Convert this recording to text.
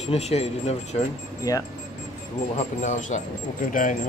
Initiated another turn. Yeah. And what will happen now is that we'll go down and